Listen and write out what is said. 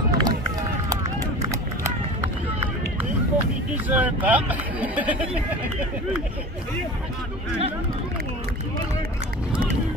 You fucking deserve that.